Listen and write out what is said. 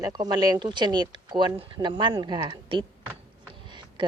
แล้วก็แมลงทุกชนิดกวนน้ำมันค่ะ ติด